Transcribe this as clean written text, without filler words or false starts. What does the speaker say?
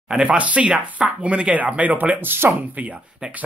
And if I see that fat woman again, I've made up a little song for you. Next.